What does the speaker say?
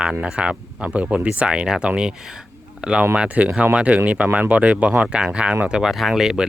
นะครับอำเภอพลพิสัยนะตรงนี้ เรามาถึงเฮามาถึงนี่ประมาณบ่ได้บ่ฮอดกลางทางหรอกแต่ว่าทางเละเบิด